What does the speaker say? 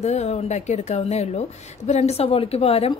ഇത് ഉണ്ടാക്കിയെടുക്കാവുന്നേ ഉള്ളൂ. ഇപ്പോൾ 2 സവോളയ്ക്ക് പകരം